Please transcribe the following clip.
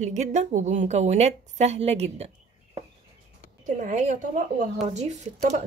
جدا وبمكونات سهلة جدا. معايا طبق وهضيف في الطبق.